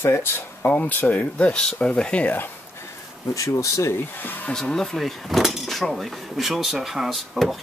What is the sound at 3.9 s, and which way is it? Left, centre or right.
Speech, left.